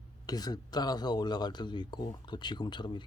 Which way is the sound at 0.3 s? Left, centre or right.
Centre.